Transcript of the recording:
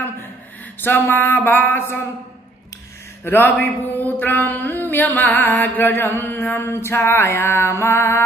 समाभासं रविपुत्रं यमाग्रजं छायामा।